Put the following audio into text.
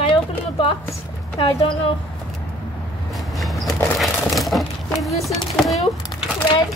I open the box. Now I don't know if this is blue, red.